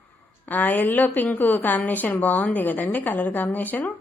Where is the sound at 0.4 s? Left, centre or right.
Left.